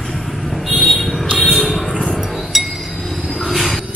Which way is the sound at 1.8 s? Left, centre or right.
Centre.